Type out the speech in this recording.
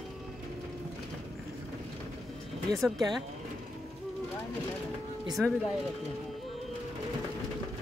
ये सब क्या है? इसमें भी गाय रहती है।